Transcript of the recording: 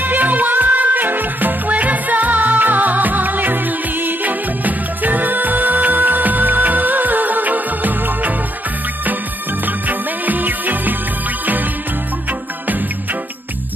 You're wondering where this all is leading to, make it with you.